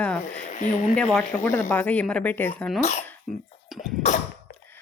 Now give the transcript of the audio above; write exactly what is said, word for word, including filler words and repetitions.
ఈ ఉండే వాటర్ కూడా బాగా ఇమరబెట్టేసాను.